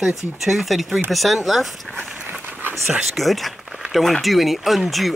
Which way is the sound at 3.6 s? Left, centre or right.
Centre.